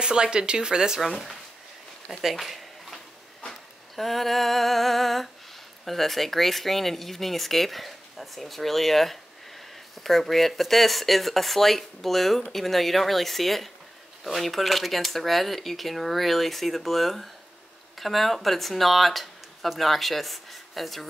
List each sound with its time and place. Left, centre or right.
0.0 s speech: centre
1.0 s speech: centre
2.0 s a sound: centre
5.9 s speech: centre